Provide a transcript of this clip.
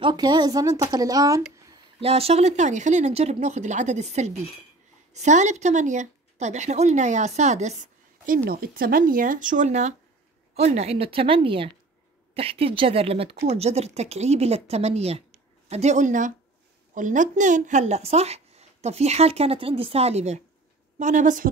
Okay، إذا ننتقل الآن لشغلة ثانية. خلينا نجرب ناخذ العدد السلبي سالب 8. طيب إحنا قلنا يا سادس إنه الثمانية، شو قلنا؟ قلنا إنه الثمانية تحت الجذر لما تكون جذر تكعيبي للثمانية قد إيه قلنا؟ قلنا 2 هلا، صح؟ طب في حال كانت عندي سالبة معناها بس حط.